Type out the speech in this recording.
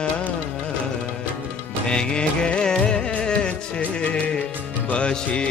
ভেঙে গেছে বাঁশি।